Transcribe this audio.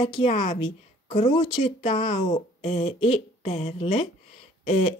Chiavi, croce Tao e perle.